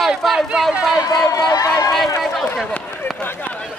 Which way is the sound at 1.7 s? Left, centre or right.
Left.